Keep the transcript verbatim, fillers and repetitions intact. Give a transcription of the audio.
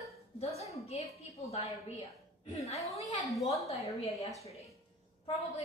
Doesn't give people diarrhea. I only had one diarrhea yesterday. Probably.